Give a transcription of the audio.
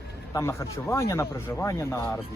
Там на харчування, на проживання, на.